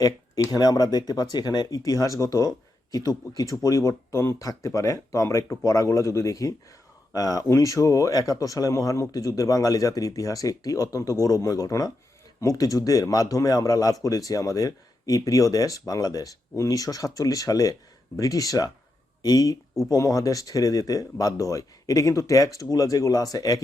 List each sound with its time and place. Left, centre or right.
0.4 s speech: left